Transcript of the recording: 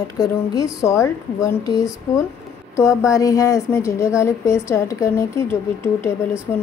Add करूँगी salt 1 teaspoon. तो अब बारी है इसमें ginger garlic paste add करने की, जो कि 2 टेबल स्पून।